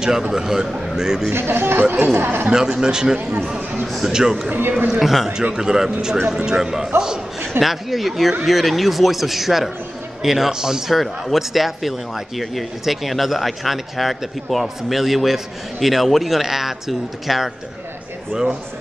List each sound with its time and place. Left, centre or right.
0.0 s a man's voice: centre
1.3 s speech: right
2.4 s a man's voice: centre
3.8 s a man's voice: centre
4.6 s a man's voice: right
4.8 s a man's voice: centre
11.0 s a man's voice: centre